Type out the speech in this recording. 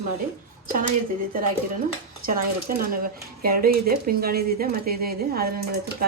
ಮಾಡಿ ಚೆನ್ನಾಗಿರ್ತದೆ. ಈ ಥರ ಹಾಕಿರೋನು ಚೆನ್ನಾಗಿರುತ್ತೆ. ನಾನು ಎರಡೂ ಇದೆ, ಪಿಂಗಾಣಿದಿದೆ ಮತ್ತು ಇದು ಇದೆ. ಆದರೆ ನಾನು ಇವತ್ತು.